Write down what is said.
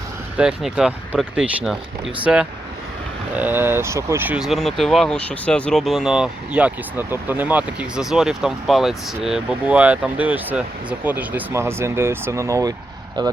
Техніка практична. І все. Що хочу звернути увагу, що все зроблено якісно, тобто нема таких зазорів там в палець, бо буває, там дивишся, заходиш десь в магазин, дивишся на новий.